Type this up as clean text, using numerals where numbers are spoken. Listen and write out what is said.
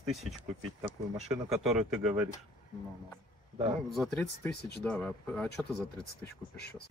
Тысяч купить такую машину, которую ты говоришь. Ну. Да. Ну, за 30 тысяч, да. А что ты за 30 тысяч купишь сейчас?